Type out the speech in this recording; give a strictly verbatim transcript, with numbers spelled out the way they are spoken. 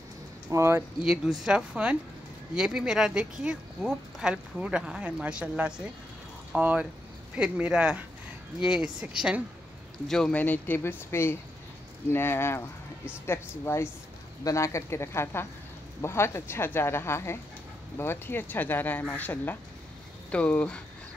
और ये दूसरा फर्न, ये भी मेरा देखिए खूब फल फूल रहा है माशाल्लाह से। और फिर मेरा ये सेक्शन जो मैंने टेबल्स पे स्टेप्स वाइज बना करके रखा था, बहुत अच्छा जा रहा है, बहुत ही अच्छा जा रहा है माशाल्लाह। तो।